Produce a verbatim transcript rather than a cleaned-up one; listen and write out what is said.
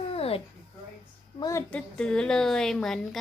ด มืดตื้อๆเลยเหมือน